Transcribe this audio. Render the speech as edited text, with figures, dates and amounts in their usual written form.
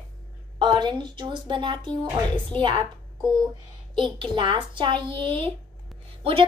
Orange juice बनाती हूँ और इसलिए आपको एक गिलास चाहिए। मुझे।